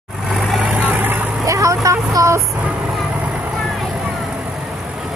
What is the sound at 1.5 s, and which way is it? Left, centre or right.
Vehicle, right.